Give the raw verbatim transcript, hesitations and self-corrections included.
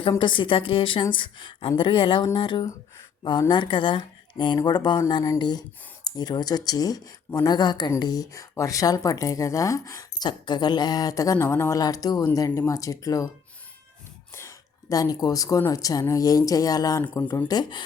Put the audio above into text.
Welcome to Sita Creations. అందరూ ఎలా ఉన్నారు? బాగున్నారు కదా? నేను కూడా బాగున్నానండి. ఈరోజు వచ్చి మునగాకండి. వర్షాలు పడ్డాయి కదా, చక్కగా లేతగా నవనవలాడుతూ ఉందండి మా చెట్లో. దాన్ని కోసుకొని వచ్చాను. ఏం చేయాలా అనుకుంటుంటే.